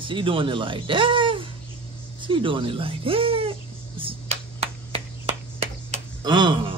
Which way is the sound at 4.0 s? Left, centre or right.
Centre.